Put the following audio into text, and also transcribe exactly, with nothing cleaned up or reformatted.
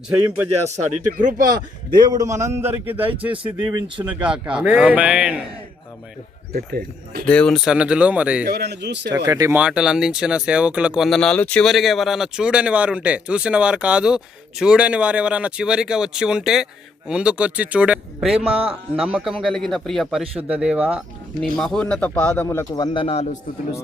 జయింపజేస్తాడు. ఇటు కృప దేవుడు మనందరికీ దయచేసి దీవించును గాక. ఆమేన్. దేవుని సన్నిధిలో మరి ఎవరైనా చూసే చక్కటి మాటలు అందించిన సేవకులకు వందనాలు. చివరిగా ఎవరైనా చూడని వారు ఉంటే, చూసిన వారు కాదు, చూడని వారు ఎవరైనా చివరిగా వచ్చి ఉంటే ముందుకొచ్చి చూడ. ప్రేమ నమ్మకం కలిగిన ప్రియ పరిశుద్ధ దేవ, నీ మహోన్నత పాదములకు వందనాలు, స్తుతులు.